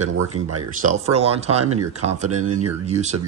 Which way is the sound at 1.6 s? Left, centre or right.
Right.